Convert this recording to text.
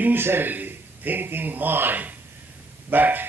Illusorily thinking mind, but